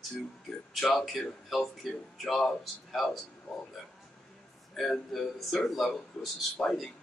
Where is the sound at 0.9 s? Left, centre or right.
Centre.